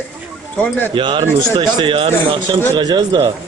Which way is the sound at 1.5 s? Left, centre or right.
Right.